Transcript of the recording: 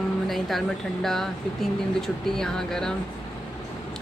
नैनीताल में ठंडा, फिर 3 दिन की छुट्टी, यहाँ गर्म।